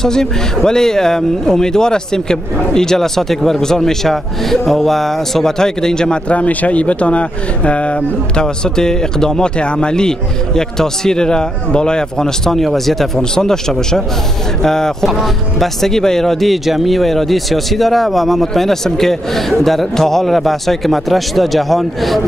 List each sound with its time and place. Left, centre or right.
0.0 s speech: centre
6.3 s speech: left; by 22.2 s centre